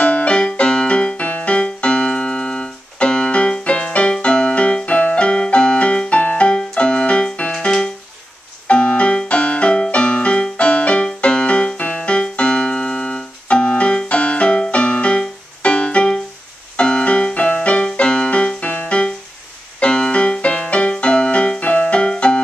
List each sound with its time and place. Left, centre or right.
0.0 s keyboard: left
8.6 s music: left
11.1 s keyboard: left